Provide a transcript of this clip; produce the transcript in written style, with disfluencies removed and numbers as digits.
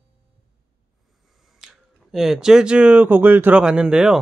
예, 재즈 곡을 들어봤는데요.